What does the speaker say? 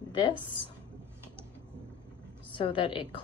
This so that it